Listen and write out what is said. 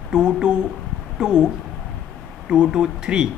2 to 2, 2 to 3.